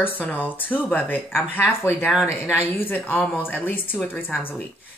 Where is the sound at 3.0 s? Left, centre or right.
Left.